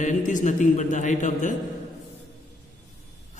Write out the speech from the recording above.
Length is nothing but the height of the